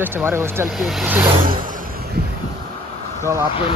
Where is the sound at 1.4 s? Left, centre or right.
Right.